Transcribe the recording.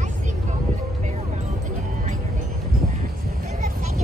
Go through the conveyor belt and you can write your name in the back.